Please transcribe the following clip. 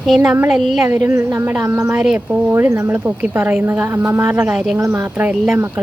ഈ നമ്മളെല്ലാവരും നമ്മുടെ അമ്മമാരെ എപ്പോഴും നമ്മൾ പൊക്കി പറയുന്ന അമ്മമാരുടെ കാര്യങ്ങൾ മാത്രം എല്ലാ മക്കളും.